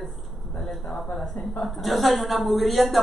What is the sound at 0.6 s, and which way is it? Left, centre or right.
A man's voice, centre.